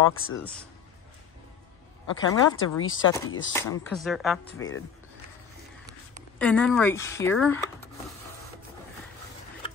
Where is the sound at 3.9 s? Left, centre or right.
Centre.